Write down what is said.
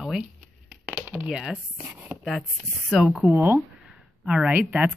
We? Yes, that's so cool. All right, that's